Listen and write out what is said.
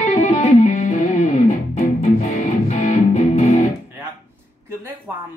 นะครับ คือได้ความ